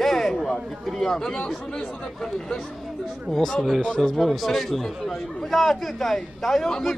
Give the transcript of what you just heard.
De 3 ani. Ostre, ești bun, să știi. Păi da, atâta e. Dar eu cât